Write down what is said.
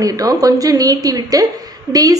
பண்ணிட்டோம். கொஞ்சம் நீட்டி விட்டு டி.